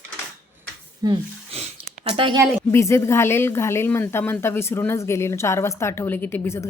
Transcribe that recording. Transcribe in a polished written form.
आता ह्याला भिजत घालेल घालेल म्हणता म्हणता विसरूनच गेले. 4 वाजता आठवले की ते भिजत.